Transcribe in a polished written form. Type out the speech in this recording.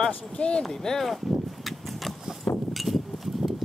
Buy some candy now.